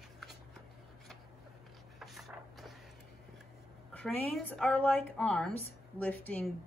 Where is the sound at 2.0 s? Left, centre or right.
Centre.